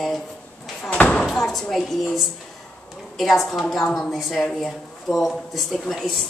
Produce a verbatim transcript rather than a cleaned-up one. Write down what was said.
Five, five to eight years, it has calmed down on this area, but the stigma is.